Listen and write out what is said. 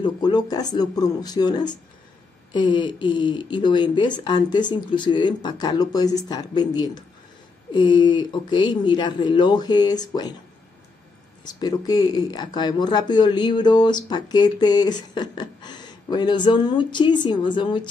Lo colocas, lo promocionas y lo vendes. Antes inclusive de empacarlo puedes estar vendiendo. Ok, mira, relojes, bueno, espero que acabemos rápido, libros, paquetes. Bueno, son muchísimos, son muchísimos.